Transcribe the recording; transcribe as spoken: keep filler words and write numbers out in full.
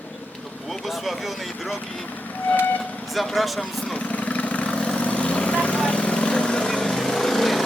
Do błogosławionej drogi i zapraszam znów.